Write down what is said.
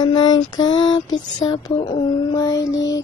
Ng kapit sa Poong may.